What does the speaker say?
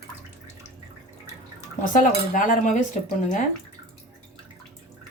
மசாலா கொஞ்சம் தாராளமாகவே ஸ்டெப் பண்ணுங்கள்.